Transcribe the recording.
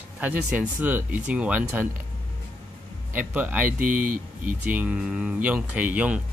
它就显示已经完成 Apple ID 已经用可以用。